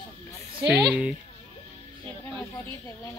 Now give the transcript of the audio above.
Sí. Siempre mejor ir de buena.